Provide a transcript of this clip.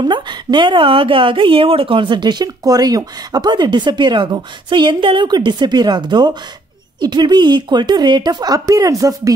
நேரம் ஆக ஆக ஏவோட கான்சன்ட்ரேஷன் குறையும். அப்போ அது டிசப்பியர் ஆகும். ஸோ எந்த அளவுக்கு டிசப்பியர் ஆகுதோ, it will be equal to rate of appearance of B.